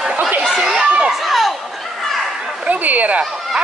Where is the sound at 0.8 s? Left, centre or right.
Right.